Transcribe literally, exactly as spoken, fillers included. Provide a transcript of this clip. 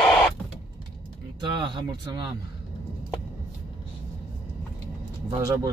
No ta, hamulce mam. Uważaj, bo